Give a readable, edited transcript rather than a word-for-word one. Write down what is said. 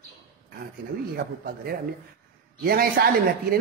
Tig iyan a, wi, kapapagari, giyangkaya isa a alim na tig iyan a,